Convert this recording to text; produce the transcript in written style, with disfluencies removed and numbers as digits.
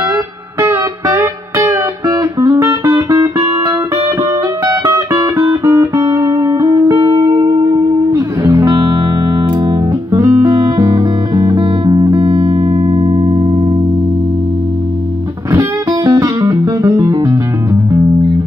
(no speech)